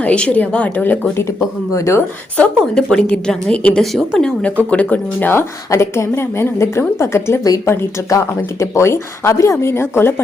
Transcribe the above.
ஐஸ்வர்யாவை ஆட்டோவில் கூட்டிட்டு போகும்போது சோப்பை வந்து பிடுங்கிடுறாங்க. இந்த சோப்பை நான் உனக்கு கொடுக்கணும்னா அந்த கேமராமேன் அந்த கிரவுண்ட் பக்கத்துல வெயிட் பண்ணிட்டு இருக்கான். அவன்கிட்ட போய் அபிராமியை நான் கொலை